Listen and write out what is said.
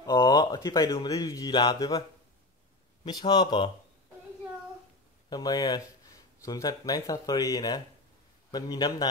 อ๋อที่ไปดูมันได้ดูยีราฟด้วยปะ ไม่ชอบเหรอ ไม่ชอบ ทำไมอ่ะ สวนสัตว์ไนท์ซาฟารีนะ มันมีน้ำ